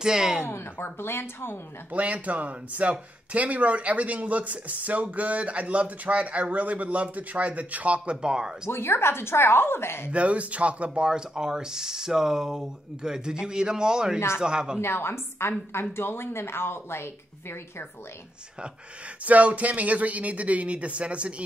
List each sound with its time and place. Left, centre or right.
0.0 s speech: centre
0.4 s a woman's voice: left
1.9 s speech: right
8.2 s speech: centre
8.6 s a woman's voice: left
10.1 s speech: right
11.1 s speech: centre
14.8 s a woman's voice: left
19.2 s speech: right